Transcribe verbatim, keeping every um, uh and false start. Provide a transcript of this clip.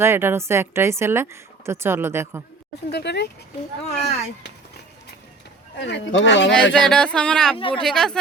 এটার হচ্ছে একটাই ছেলে। তো চলো দেখো। সুন্দর করে। এটা হচ্ছে আমার আব্বু, ঠিক আছে।